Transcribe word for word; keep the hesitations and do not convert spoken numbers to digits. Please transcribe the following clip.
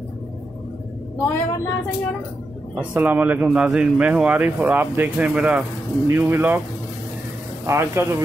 No lleva nada, señora. अस्सलाम वालेकुम नाज़रीन, मैं हूं आरिफ और आप देख रहे हैं मेरा न्यू व्लॉग। आज का जो।